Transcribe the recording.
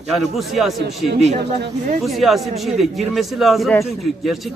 Yani bu siyasi bir şey değil. Bu siyasi bir şey değil. Girmesi lazım çünkü gerçek.